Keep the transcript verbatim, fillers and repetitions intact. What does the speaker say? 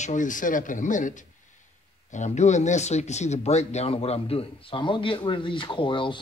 Show you the setup in a minute. And I'm doing this so you can see the breakdown of what I'm doing. So I'm gonna get rid of these coils.